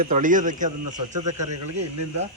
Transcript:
ತೊಳೆಯೋದಕ್ಕೆ, ಅದನ್ನು ಸ್ವಚ್ಛತೆ ಕಾರ್ಯಗಳಿಗೆ ಇಲ್ಲಿಂದ.